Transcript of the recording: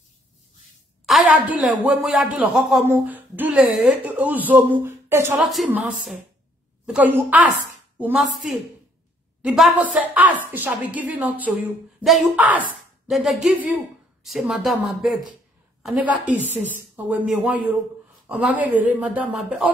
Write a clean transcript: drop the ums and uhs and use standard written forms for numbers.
Aya dule we mu ya dule koko mu dule uzo mu. Echoloti mase. Because you ask, you must steal. The Bible says, ask, it shall be given unto you. Then you ask, then they give you. Say, madam, I beg. I never eat since. Oh, me €1. Oh, my baby, madam, I beg. Oh,